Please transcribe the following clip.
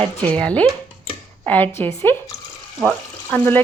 Add చేయాలి. Add చేసి అందులో.